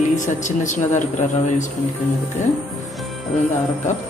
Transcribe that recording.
மெலிசாக சின்ன சின்னதாக இருக்கிற ரவை யூஸ் பண்ணிக்கோங்க அதுக்கு. அது வந்து அரை கப்.